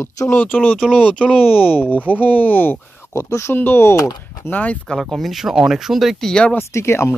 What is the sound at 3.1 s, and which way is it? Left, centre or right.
Speech, left.